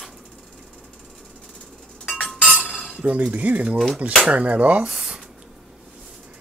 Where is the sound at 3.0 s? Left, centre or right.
Right.